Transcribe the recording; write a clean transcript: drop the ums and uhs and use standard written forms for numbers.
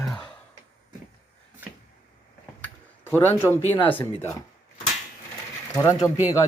토란 좀 비놨습니다. 토란 좀 비가.